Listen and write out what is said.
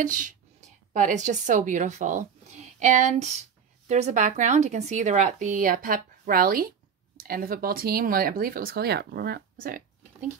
But it's just so beautiful. And there's a background. You can see they're at the pep rally and the football team, I believe it was called, yeah, was it? I think.